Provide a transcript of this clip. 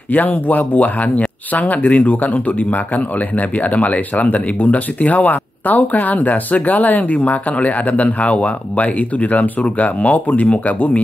Yang buah-buahannya sangat dirindukan untuk dimakan oleh Nabi Adam alaihissalam dan Ibunda Siti Hawa. Tahukah Anda segala yang dimakan oleh Adam dan Hawa, baik itu di dalam surga maupun di muka bumi,